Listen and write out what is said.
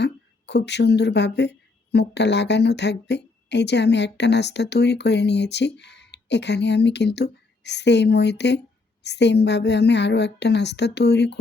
খুব সুন্দরভাবে মুখটা লাগানো থাকবে। এই যে আমি একটা নাস্তা তৈরি করে নিয়েছি। এখানে আমি কিন্তু সেম ওয়েতে সেমভাবে আমি আরও একটা নাস্তা তৈরি।